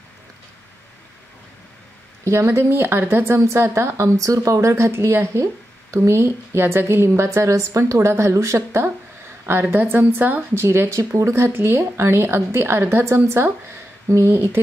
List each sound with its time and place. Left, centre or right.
2.2 s a woman's voice: right
3.3 s a woman's voice: right
10.5 s a woman's voice: right